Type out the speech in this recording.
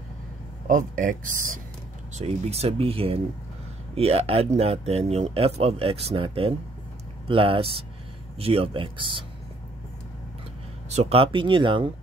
Of x. So, ibig sabihin, i-add natin yung f of x natin plus g of x. So, copy nyo lang.